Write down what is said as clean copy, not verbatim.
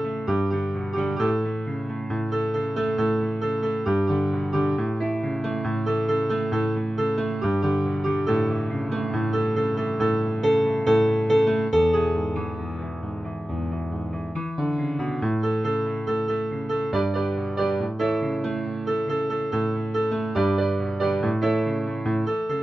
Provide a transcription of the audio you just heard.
(no speech)